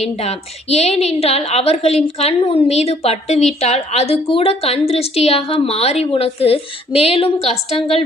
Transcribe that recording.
வேண்டாம். ஏனென்றால் அவர்களின் கண் உன் மீது பட்டுவிட்டால் அது கூட கண் திருஷ்டியாக மாறி உனக்கு மேலும் கஷ்டங்கள்.